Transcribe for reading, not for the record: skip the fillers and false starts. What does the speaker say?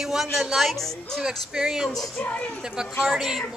Anyone that likes to experience the Bacardi.